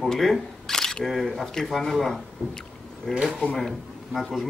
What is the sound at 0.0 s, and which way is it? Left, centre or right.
A man's voice, centre.